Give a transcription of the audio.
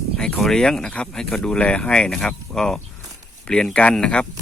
ให้เขาเลี้ยงนะครับ ให้เขาดูแลให้นะครับ ก็ เปลี่ยนกันนะครับ